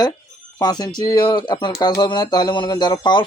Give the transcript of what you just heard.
5 ইঞ্চিও আপনার কাজ হবে না। তাহলে মনে করেন যারা পাওয়ার।